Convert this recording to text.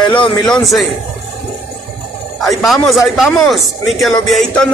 2011. Ahí vamos, ahí vamos. Ni que los viejitos.